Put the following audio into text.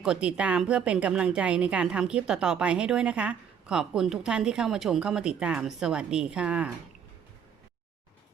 กดติดตามเพื่อเป็นกำลังใจในการทำคลิปต่อๆไปให้ด้วยนะคะ ขอบคุณทุกท่านที่เข้ามาชมเข้ามาติดตาม สวัสดีค่ะ